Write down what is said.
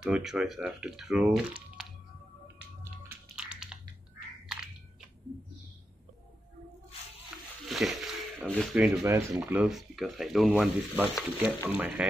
No choice, I have to throw. Okay, I'm just going to wear some gloves because I don't want these bugs to get on my hand.